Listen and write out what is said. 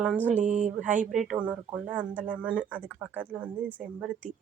சொல்லி ஹைப்ரிட் ஒன்று இருக்கும்ல, அந்த லெமனு. அதுக்கு பக்கத்தில் வந்து செம்பருத்தி.